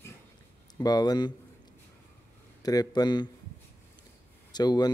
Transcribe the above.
52, 53, 54।